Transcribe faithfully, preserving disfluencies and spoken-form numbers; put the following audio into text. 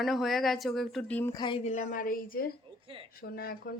হয়ে গেছে, ওকে একটু ডিম খাইয়ে দিলাম। আর এই যে সোনা এখন।